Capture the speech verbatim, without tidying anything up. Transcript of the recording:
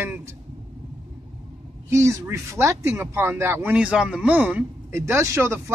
And he's reflecting upon that when he's on the moon. It does show the